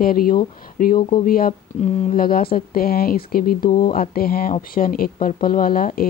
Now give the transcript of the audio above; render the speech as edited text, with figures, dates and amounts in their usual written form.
है रियो, रियो को भी आप लगा सकते हैं। इसके भी दो आते हैं ऑप्शन, एक पर्पल वाला, एक।